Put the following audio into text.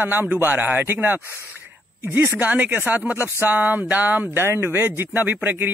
नाम डुबा रहा है, ठीक ना। इस गाने के साथ मतलब साम दाम दंड वेद जितना भी प्रक्रिया।